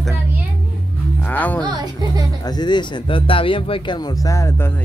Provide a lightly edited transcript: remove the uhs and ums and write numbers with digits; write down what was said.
Está bien. Vamos. Así dicen, entonces está bien, pues hay que almorzar, entonces.